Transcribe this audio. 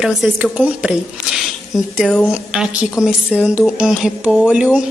Pra vocês que eu comprei. Então, aqui começando um repolho.